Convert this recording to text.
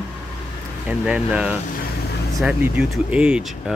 And then sadly, due to age,